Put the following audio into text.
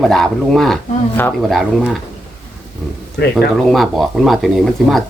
วดาเพิ่นลงมา ครับ เทวดาลงมา เพิ่นก็ลงมาบอกมันมาตัวนี้มันสิมา